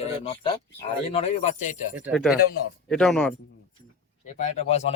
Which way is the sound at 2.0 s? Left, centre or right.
Centre.